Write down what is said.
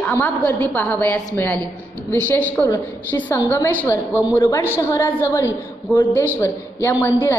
अमाप गर्दी पाहावयास मिळाली. विशेष करून श्री संगमेश्वर व मुरबाड शहराजवळील घोडदेश्वर या मंदिरात.